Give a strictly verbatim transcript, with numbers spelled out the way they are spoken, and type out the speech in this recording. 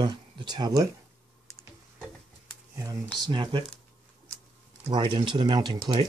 The tablet and snap it right into the mounting plate.